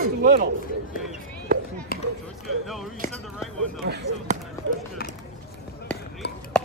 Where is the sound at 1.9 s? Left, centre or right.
Left.